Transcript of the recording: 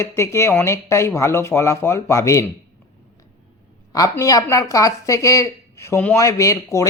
থেকে অনেকটাই ভালো ফলাফল পাবেন। আপনি আপনার কাছ থেকে সময় বের করে।